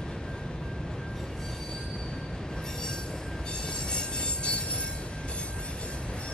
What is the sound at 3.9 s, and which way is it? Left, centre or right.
Train, left.